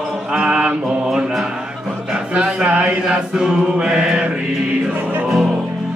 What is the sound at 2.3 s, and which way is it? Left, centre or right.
Chant, right.